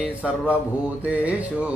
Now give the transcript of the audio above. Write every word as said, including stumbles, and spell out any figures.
సర్వభూతేషు.